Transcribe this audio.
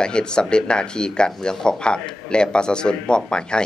ເຮັດສຳເລັດໜ້າທີ່ການເມືອງຂອງພັກ ແລະ ປະຊາຊົນມອບໝາຍໃຫ້.